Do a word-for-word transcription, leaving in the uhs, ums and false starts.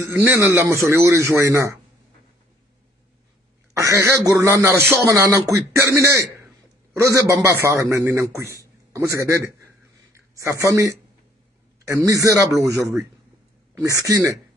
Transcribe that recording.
Ne na la masone o rejoint na. A xexe gorona nara soxma na nan kui terminé. Rose Bamba faxa men ni nan kui. Amu siga dede. Sa famille est misérable aujourd'hui. Miskine.